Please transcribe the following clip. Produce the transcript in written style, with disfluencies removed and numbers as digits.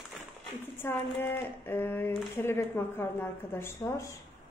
İki tane kelebek makarna arkadaşlar.